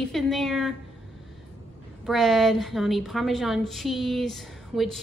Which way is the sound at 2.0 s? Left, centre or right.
Centre.